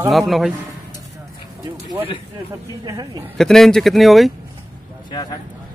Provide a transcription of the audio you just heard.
नापना भाई, कितने इंच कितनी हो गई? 66।